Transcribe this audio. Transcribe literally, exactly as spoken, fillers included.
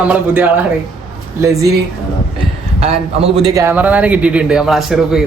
നമ്മളെ പുതിയ ആളാണ് ലസീനി. ആൻഡ് നമുക്ക് പുതിയ ക്യാമറമാനെ കിട്ടിയിട്ടുണ്ട്, നമ്മൾ അഷറഫ്.